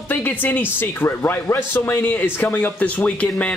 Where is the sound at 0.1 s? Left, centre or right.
Left.